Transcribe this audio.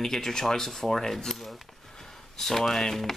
You get your choice of four heads as well. So.